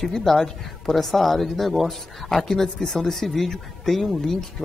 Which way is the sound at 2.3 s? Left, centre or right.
Centre.